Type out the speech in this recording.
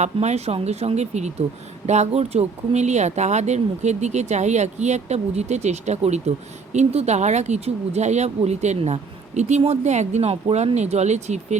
বাপ মায়ের সঙ্গে সঙ্গে ফিরিত। ডাগর চক্ষু মেলিয়া তাহাদের মুখের দিকে চাহিয়া কি একটা বুঝিতে চেষ্টা করিত, কিন্তু তাহারা কিছু বুঝাইয়া বলিতেন না। ইতিমধ্যে একদিন অপরাহ্নে জলে ছিপ।